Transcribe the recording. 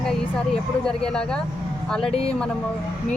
ఈసారి ఎప్పుడు జరిగేలాగా ఆల్రెడీ మనము.